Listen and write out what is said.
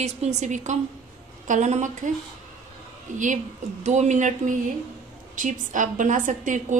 Teaspoon से भी कम काला नमक है। ये 2 मिनट में ये चिप्स आप बना सकते हैं।